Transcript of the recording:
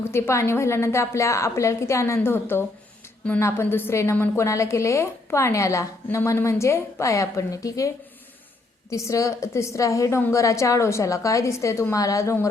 ते पाणी वाहिल्यानंतर आपल्याला किती आनंद होतो. म्हणून आपण दुसरे नमन कोणाला केले? पाण्याला. नमन म्हणजे पाया पडणे. ठीक आहे. तिसरं आहे डोंगराच्या आडोशाला. काय दिसतंय तुम्हाला? डोंगर.